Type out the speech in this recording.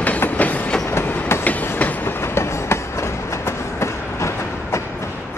(no speech)